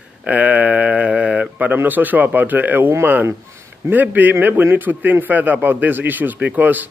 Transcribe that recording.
But I'm not so sure about a woman. Maybe we need to think further about these issues because.